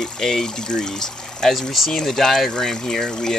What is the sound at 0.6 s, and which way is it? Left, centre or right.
Speech, left.